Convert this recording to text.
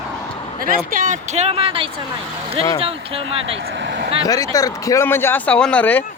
रस्त्यात खेळ मांडायचा नाही, घरी जाऊन खेळ मांडायचा. काय? घरी तर खेळ म्हणजे असा होणार आहे.